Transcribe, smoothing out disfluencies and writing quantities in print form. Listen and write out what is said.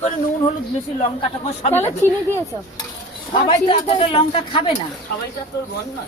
করে নুন হলুদ বেশি লঙ্কা টঙ্কা সবই লাগবে। তাহলে চিনি দিয়েছো? সবাই তো এতটা লঙ্কা খাবে না। সবাই তো তোর বোন নয়।